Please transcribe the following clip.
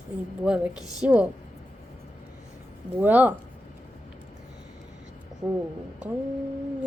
아니, 뭐야, 왜 이렇게 쉬워? 뭐야? 구광.